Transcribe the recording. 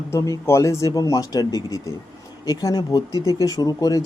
মাধ্যমিক, কলেজ এবং মাস্টার ডিগ্রিতে। এখানে ভর্তি থেকে শুরু করে।